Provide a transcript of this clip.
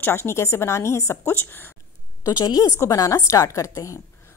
चाशनी कैसे बनानी है, सब कुछ। तो चलिए इसको बनाना स्टार्ट करते हैं।